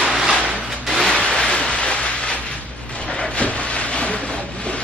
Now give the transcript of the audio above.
Look at that view.